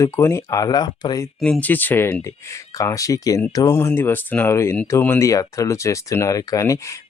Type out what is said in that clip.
కొని అలా ప్రయత్నించి చేయండి. కాశీకి ఎంతోమంది వస్తున్నారు, ఎంతోమంది యాత్రలు చేస్తున్నారు, కానీ